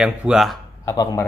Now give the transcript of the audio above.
Yang buah apa kemarin?